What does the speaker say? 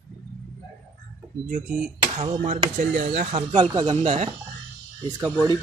जो कि हवा मार के चल जाएगा। हल्का हल्का गंदा है इसका बॉडी।